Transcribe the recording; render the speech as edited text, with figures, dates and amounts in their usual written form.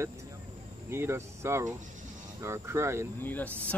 Neither sorrow nor crying. Neither.